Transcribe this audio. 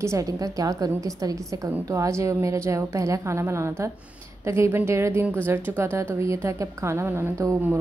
की सेटिंग का क्या करूँ, किस तरीके से करूँ। तो आज मेरा जो है वो पहला खाना बनाना था, तकरीबन 1.5 दिन गुजर चुका था। तो ये था कि अब खाना बनाना, तो।